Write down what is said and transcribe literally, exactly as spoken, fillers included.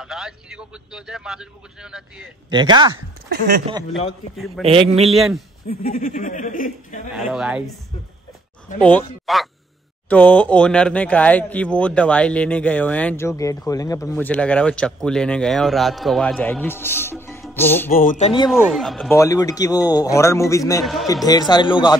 आज किसी को कुछ हो जाए, महाजन को कुछ नहीं होना चाहिए। देखा? ब्लॉग की क्लिप बन एक million. Hello guys. ओ तो ओनर ने कहा है कि वो दवाई लेने गए हुए हैं, जो गेट खोलेंगे, पर मुझे लग रहा है वो चक्कू लेने गए हैं और रात को आवाज आएगी। वो वो होता नहीं है वो बॉलीवुड की वो हॉरर मूवीज में कि ढेर सारे लोग आते।